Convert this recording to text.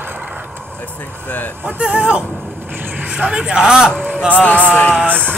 I think that... What the hell? Stop it! Ah! It's those things.